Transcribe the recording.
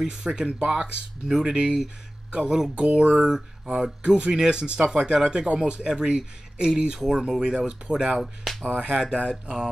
Freaking box, nudity, a little gore, goofiness and stuff like that. I think almost every 80s horror movie that was put out had that.